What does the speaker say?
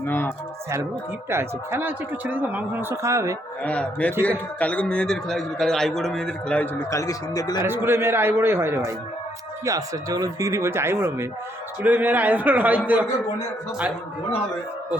না। স্যারগুলো গিফট আছে, খেলা আছে, একটু ছেলেদেরকে মাংস মাংস খাওয়াবে। হ্যাঁ, মেয়েদের কালকে মেয়েদের খেলা হয়েছিল, কালকে আইবড় মেয়েদের খেলা হয়েছিল, কালকে সন্ধ্যে খেলা। আরে স্কুলের মেয়েরা আইবড়ই হয় রে ভাই, কি আশ্চর্য হলো, ডিগ্রি বলছে আইবড় মেয়ে, স্কুলের মেয়েরা আইবড় হয় তো। বোন হবে। ও।